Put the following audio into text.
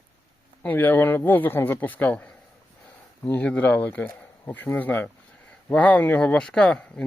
Ну, я його воздухом запускав, не гідравликою. В общем, не знаю. Вага у нього важка, він.